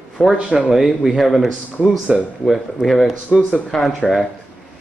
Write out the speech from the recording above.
Fortunately, we have an exclusive contract.